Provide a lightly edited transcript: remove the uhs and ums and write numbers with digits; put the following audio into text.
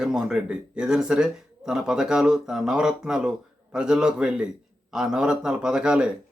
జగన్మోహన్ రెడ్డి. ఏదైనా సరే తన పథకాలు, తన నవరత్నాలు ప్రజల్లోకి వెళ్ళి ఆ నవరత్నాల పథకాలే.